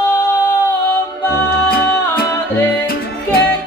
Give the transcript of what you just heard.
Madre, que